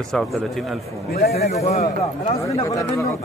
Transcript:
39,000 ونص.